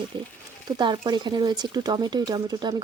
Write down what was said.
খেতে। তো তারপর এখানে রয়েছে একটু টমেটো, এই টমেটোটা আমি।